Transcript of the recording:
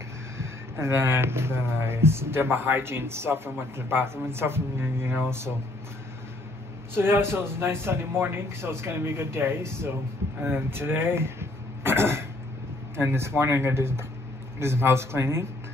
And then I did my hygiene stuff and went to the bathroom and stuff, and you know, so yeah, so it was a nice sunny morning, so it's gonna be a good day. So, and then today, and this morning I'm gonna do some house cleaning.